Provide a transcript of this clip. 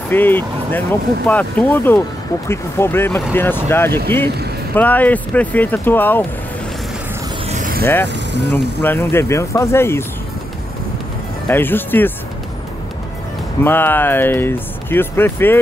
Prefeitos, né? Não vão culpar tudo o problema que tem na cidade aqui para esse prefeito atual, né? Não, nós não devemos fazer isso. É injustiça. Mas que os prefeitos